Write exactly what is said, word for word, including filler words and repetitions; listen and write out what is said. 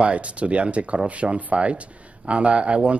Fight to the anti-corruption fight. And I, I want